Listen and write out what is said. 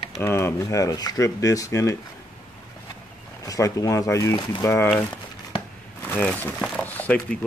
It had a strip disc in it, just like the ones I usually buy. It had some safety